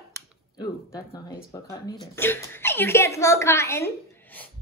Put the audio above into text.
Ooh, that's not how you spell cotton either. You can't spell cotton.